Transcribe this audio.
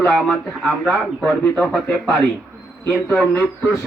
আমরা গর্বিত হতে পারি, কিন্তু মৃত্যুর।